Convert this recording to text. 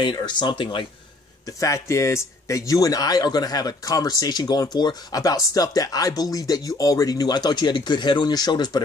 Or something like, the fact is that you and I are going to have a conversation going forward about stuff that I believe that you already knew. I thought you had a good head on your shoulders, but